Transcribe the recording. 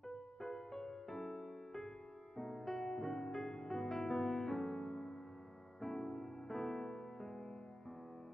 (no speech)